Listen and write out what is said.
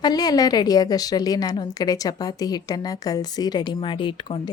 ಪಲ್ಯ ಎಲ್ಲ ರೆಡಿ ಆಗೋಷ್ಟರಲ್ಲಿ ನಾನು ಒಂದು ಕಡೆ ಚಪಾತಿ ಹಿಟ್ಟನ್ನು ಕಲಸಿ ರೆಡಿ ಮಾಡಿ ಇಟ್ಕೊಂಡೆ.